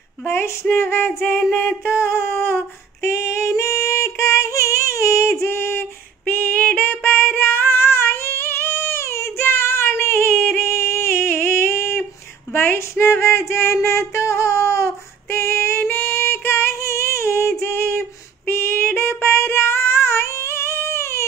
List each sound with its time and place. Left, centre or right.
0.3 s a sound: left
3.1 s female singing: left
6.2 s female singing: left
12.5 s a sound: left
13.8 s female singing: left
18.5 s child singing: left